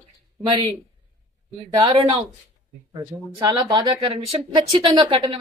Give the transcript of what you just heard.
మరి ఈ దారుణం చాలా బాధాకరమైన విషయం. ఖచ్చితంగా కఠిన.